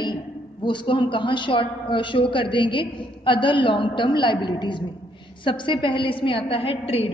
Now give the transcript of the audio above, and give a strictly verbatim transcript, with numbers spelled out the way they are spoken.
वो उसको हम कहाँ शॉर्ट शो कर देंगे? Other long term liabilities में। सबसे पहले इसमें आता है ट्रेड।